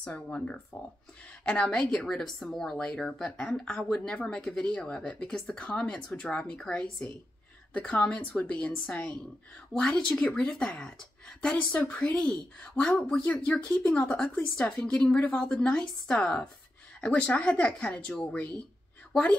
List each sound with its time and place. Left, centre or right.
0.0 s speech: centre